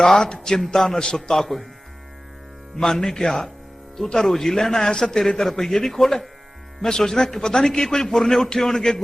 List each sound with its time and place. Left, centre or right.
0.0 s a man's voice: centre
2.7 s a man's voice: centre
8.1 s a man's voice: centre